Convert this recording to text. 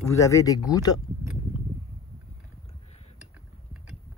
Vous avez des gouttes.